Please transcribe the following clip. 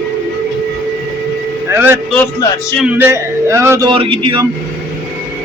Evet dostlar, şimdi eve doğru gidiyorum.